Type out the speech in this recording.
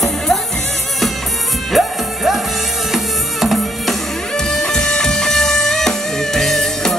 เคยเป็นคน